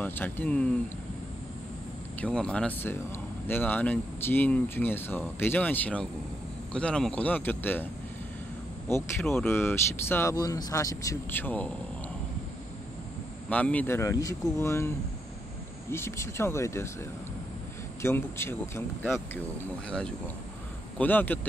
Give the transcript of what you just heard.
잘 뛴 경우가 많았어요. 내가 아는 지인 중에서 배정한 씨라고, 그 사람은 고등학교 때 5km를 14분 47초, 만미대를 29분 27초 거리 뛰었어요. 경북체고, 경북대학교 뭐 해가지고 고등학교 때.